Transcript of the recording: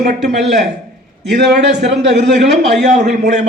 மட்டுமல்ல, இதை விட சிறந்த விருதுகளும் ஐயா அவர்கள் மூலியமாக.